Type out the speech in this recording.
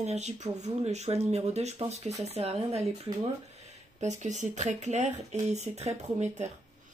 Énergie pour vous, le choix numéro 2, je pense que ça sert à rien d'aller plus loin parce que c'est très clair et c'est très prometteur.